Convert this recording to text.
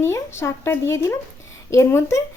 নিয়ে শাকটা দিয়ে দিলাম। এর মধ্যে।